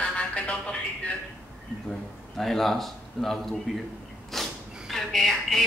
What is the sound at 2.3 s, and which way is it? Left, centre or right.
A man's voice, centre.